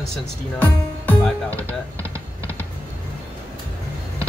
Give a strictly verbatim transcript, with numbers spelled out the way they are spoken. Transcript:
Cents denom, five dollar bet.